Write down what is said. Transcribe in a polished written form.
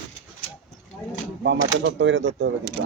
বাম হাতে শক্ত করে ধরতে হবে কিন্তু।